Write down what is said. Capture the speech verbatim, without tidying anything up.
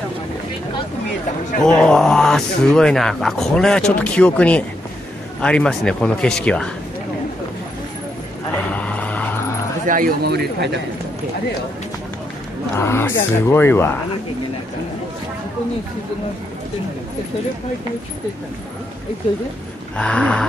おー、すごいな。あ、これはちょっと記憶にありますね、この景色は。あー、あー、すごいわ。あ。